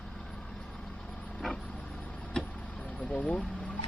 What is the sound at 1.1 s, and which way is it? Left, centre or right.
Vehicle, left.